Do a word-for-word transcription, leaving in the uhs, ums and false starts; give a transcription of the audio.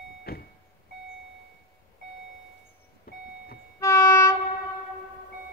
(no speech)